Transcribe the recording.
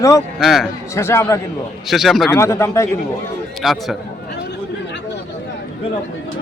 হ্যাঁ। শেষে আমরা কিনবো। শেষে আমরা কিনবো। আমাদের দামটাই কিনবো। আচ্ছা।